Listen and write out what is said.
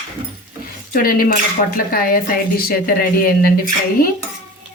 చూడండి, మన పొట్లకాయ సైడ్ డిష్ అయితే రెడీ అయిందండి ఫ్రై.